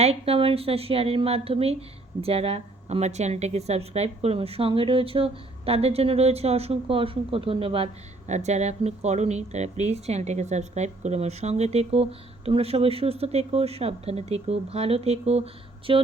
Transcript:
Like, comments আর শেয়ারের মাধ্যমে যারা আমার চ্যানেলটাকে সাবস্ক্রাইব করে আমার সঙ্গে রয়েছে তাদের জন্য রয়েছে অসংখ্য অসংখ্য ধন্যবাদ। আর যারা এখনও করনি তারা প্লিজ চ্যানেলটাকে সাবস্ক্রাইব করে আমার সঙ্গে থেকো। তোমরা সবাই সুস্থ থেকো, সাবধানে থেকো, ভালো থেকো। চল।